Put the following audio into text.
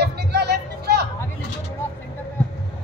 निकला, लेफ्ट निकला, आगे निकलो थोड़ा सेंटर में।